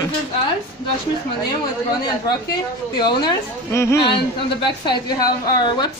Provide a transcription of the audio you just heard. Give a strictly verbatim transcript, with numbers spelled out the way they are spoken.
This is us, Dvash Mizmonim, with Ronnie and Rocky, the owners. And on the back side we have our website.